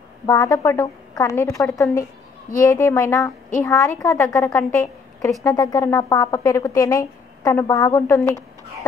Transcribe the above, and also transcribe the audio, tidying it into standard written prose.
బాధపడు కన్నీరు పడుతుంది. ఏదేమైనా ఈ హారిక దగ్గర కంటే కృష్ణ దగ్గర నా పాప పెరిగితేనే తను బాగుంటుంది.